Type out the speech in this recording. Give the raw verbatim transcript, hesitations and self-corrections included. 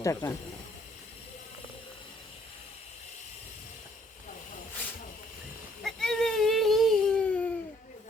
টাকা।